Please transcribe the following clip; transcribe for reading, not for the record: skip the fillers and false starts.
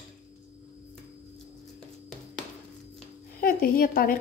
هذه هي الطريقة.